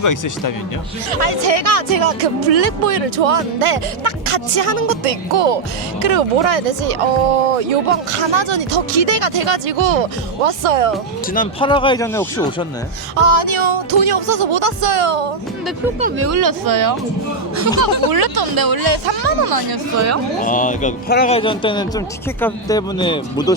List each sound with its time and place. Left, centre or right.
0.0 s speech: left
1.1 s speech: right
6.0 s speech: right
8.3 s speech: right
11.3 s a man's voice: centre
13.1 s speech: right
16.0 s speech: centre
16.4 s speech: right
20.4 s a man's voice: centre